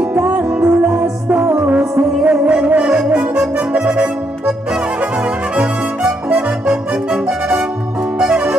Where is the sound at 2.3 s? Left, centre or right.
Right.